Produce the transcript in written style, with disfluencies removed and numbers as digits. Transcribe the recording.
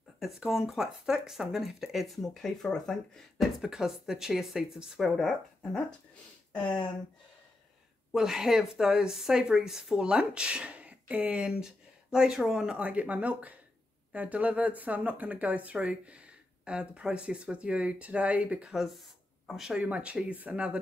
It's gone quite thick, so I'm going to have to add some more kefir, I think. That's because the chia seeds have swelled up in it. We'll have those savouries for lunch, and later on I get my milk delivered, so I'm not going to go through the process with you today because I'll show you my cheese another